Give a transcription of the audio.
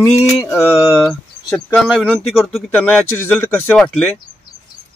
मी शेतकऱ्यांना विनंती करतो की त्यांना याचे रिझल्ट कसे वाटले.